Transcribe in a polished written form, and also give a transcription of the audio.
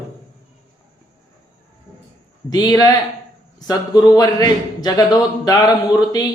ಧೀರ ಸದ್ಗುರುವರ್ಯ ಜಗದೋದ್ಧಾರ ಮೂರ್ತಿ.